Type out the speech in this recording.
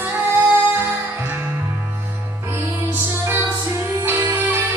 Більше навчи.